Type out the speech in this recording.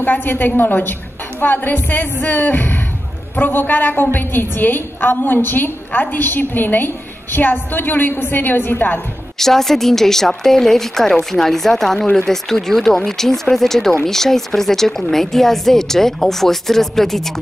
Educație tehnologică. Vă adresez provocarea competiției, a muncii, a disciplinei și a studiului cu seriozitate. 6 din cei 7 elevi care au finalizat anul de studiu 2015-2016 cu media 10 au fost răsplătiți cu